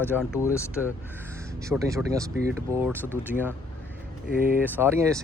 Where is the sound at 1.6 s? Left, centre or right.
Centre.